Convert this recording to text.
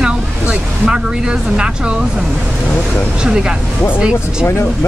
Like margaritas and nachos and I'm sure they got steaks and chicken. I know.